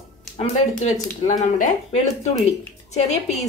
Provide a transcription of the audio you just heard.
നമ്മൾ എടുത്തു വെച്ചിട്ടുള്ള നമ്മുടെ വെളുത്തുള്ളി ചെറിയ പീസ്.